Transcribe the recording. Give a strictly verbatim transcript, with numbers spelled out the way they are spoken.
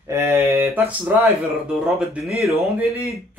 É, Taxi Driver, do Robert De Niro, onde ele